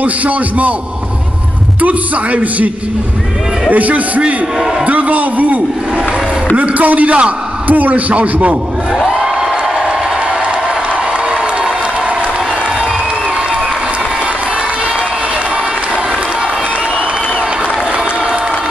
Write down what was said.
Au changement toute sa réussite. Et je suis devant vous le candidat pour le changement.